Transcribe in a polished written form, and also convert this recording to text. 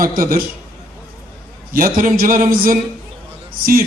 Yatırımcılarımızın Siirt.